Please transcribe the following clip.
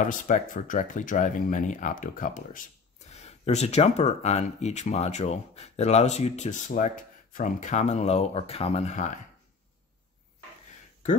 Out of spec for directly driving many optocouplers. There's a jumper on each module that allows you to select from common low or common high.